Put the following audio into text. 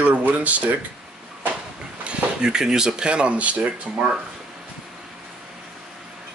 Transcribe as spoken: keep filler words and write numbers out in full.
Wooden stick. You can use a pen on the stick to mark.